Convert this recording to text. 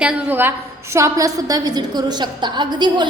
त्याचबरोबर बघा, शॉपला सुद्धा व्हिजिट करू शकता. अगदी.